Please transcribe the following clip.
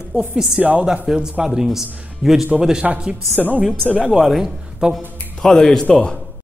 Oficial da Feira dos Quadrinhos. E o editor vai deixar aqui, se você não viu, pra você ver agora, hein? Então, roda aí, editor!